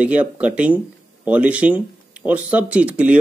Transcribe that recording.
देखिए आप cutting, polishing और सब चीज़ क्लियर।